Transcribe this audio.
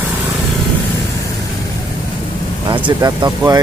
Masjid At-Taqwa.